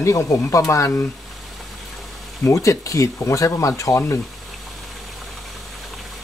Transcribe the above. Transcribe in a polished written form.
นี่ของผมประมาณ หมู7 ขีดผมก็ใช้ประมาณช้อนหนึ่ง